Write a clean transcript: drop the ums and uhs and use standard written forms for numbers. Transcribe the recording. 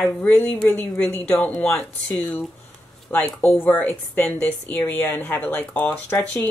I really, really, really don't want to like overextend this area and have it like all stretchy.